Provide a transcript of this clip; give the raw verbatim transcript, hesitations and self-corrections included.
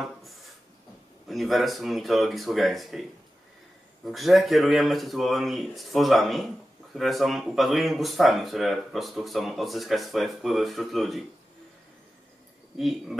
W uniwersum mitologii słowiańskiej. W grze kierujemy tytułowymi stworzami, które są upadłymi bóstwami, które po prostu chcą odzyskać swoje wpływy wśród ludzi. I